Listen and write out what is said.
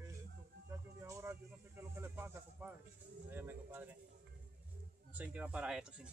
Estos muchachos de ahora, yo no sé qué es lo que les pasa, compadre. Créeme, compadre. No sé en qué va para esto, sin.